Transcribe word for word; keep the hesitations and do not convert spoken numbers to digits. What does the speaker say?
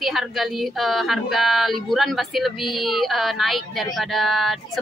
Harga li, uh, harga liburan pasti lebih uh, naik daripada.